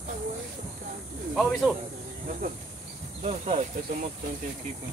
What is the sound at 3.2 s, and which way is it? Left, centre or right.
Speech, right.